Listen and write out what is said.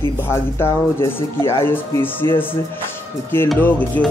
प्रतिभागिताओं जैसे कि ISPCS के लोग जो।